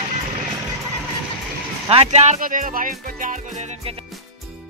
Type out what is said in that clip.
हाँ चार को दे दो भाई, उनको चार को दे दो उनके।